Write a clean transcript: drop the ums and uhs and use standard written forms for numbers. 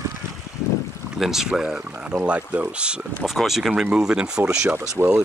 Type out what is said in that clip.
Lens flare, I don't like those. Of course you can remove it in Photoshop as well.